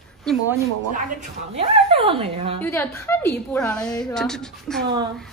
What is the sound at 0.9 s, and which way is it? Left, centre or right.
A woman's voice, right.